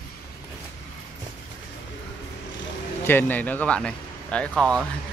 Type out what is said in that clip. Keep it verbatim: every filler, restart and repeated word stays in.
Trên này nữa các bạn này. Đấy, kho.